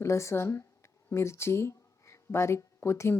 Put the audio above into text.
लसण, मिरची, बारीक कोथिंबीर.